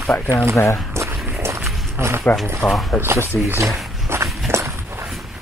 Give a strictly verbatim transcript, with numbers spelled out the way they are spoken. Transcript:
Back down there on the gravel path, it's just easier.